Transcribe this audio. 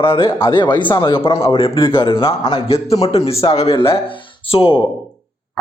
வராரு. அதே வயசானதுக்கப்புறம் அவர் எப்படி இருக்காருன்னா, ஆனால் கெத்து மட்டும் மிஸ் ஆகவே இல்லை. ஸோ.